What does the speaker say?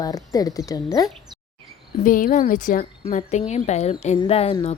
വറുത്തെടുത്തിട്ടുണ്ട്. വേവാൻ വെച്ച മത്തങ്ങയും പയറും എന്തായെന്ന്.